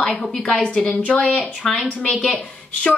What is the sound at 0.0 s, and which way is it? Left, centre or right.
Speech, centre.